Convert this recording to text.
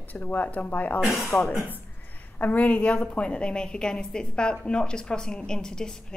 To the work done by other scholars. And really the other point that they make again is that it's about not just crossing interdisciplinary.